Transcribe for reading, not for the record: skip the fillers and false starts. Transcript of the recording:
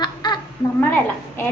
നമ്മളല്ല.